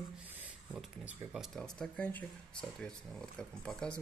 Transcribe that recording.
Вот, в принципе, поставил стаканчик. Соответственно, вот как он показывает.